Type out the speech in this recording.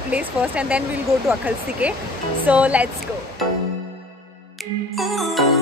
Place first and then we'll go to Akhaltsikhe. So let's go.